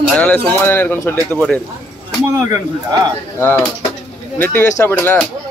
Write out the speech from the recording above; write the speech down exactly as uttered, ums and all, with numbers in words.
அதனால சும்மா தானே இருக்குன்னு சொல்லிட்டு எடுத்து போறாரு. சும்மா தான் இருக்கான்னு சொல்லிட்டா? ஆ, நெட்டு வேஸ்ட்டாக போயிடல.